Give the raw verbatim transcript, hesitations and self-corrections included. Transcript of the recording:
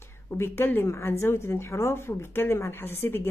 وبيتكلم عن زاوية الانحراف، وبيتكلم عن حساسية الجهاز.